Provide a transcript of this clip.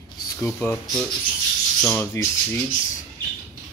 Scoop up some of these seeds.